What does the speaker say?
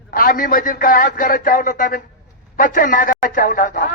आम्ही म्हणजे काय आज घराच्या अवलाद, आम्ही बच्चा नागाच्या अवलाद.